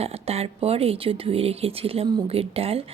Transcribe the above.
তারপর এই যে ধুয়ে রেখেছিলাম মুগের ডাল।